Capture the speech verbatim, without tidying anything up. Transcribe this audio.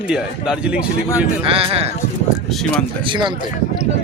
ইন্ডিয়ায় দার্জিলিং, শিলিগুড়ি এগুলো? হ্যাঁ হ্যাঁ। সীমান্তে। সীমান্তে।